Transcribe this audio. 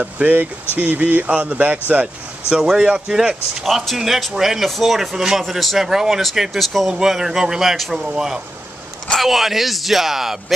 A big TV on the backside. So where are you off to next? Off to next, we're heading to Florida for the month of December. I want to escape this cold weather and go relax for a little while. I want his job.